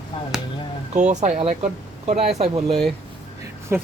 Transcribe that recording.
เอาอย่างเงี้ย โกใส่อะไรก็ได้ใส่หมดเลย